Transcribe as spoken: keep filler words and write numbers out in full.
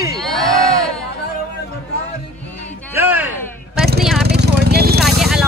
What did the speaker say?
बस ने यहाँ पे छोड़ दिया, अभी आगे।